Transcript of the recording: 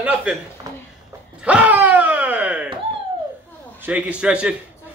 Nothing. Time! Shake it, stretch it.